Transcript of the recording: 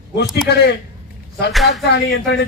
गोष्टीकडे सरकारचा आणि यंत्रणेचा.